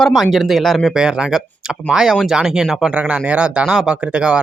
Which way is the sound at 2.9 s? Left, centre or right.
Right.